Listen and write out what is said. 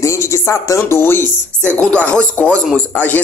De Satã 2. Segundo a Roscosmos, agência